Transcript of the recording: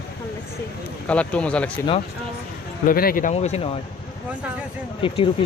ভাল লাগছে। কালাৰটো মজা লাগছে ন? ল'বি নেকি? দামো বেছি নহয়, 50 ৰুপিজ।